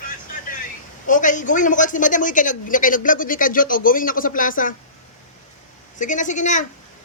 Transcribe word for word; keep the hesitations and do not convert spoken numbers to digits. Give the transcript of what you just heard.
Okay, going na mo ko si Madam, kay nag kay nag-vlog ko di ka jot o going na ko sa plaza. Sige na, sige na.